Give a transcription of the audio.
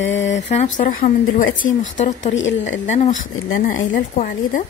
فأنا بصراحة من دلوقتي مختاره الطريق اللي أنا قايله لكم عليه ده.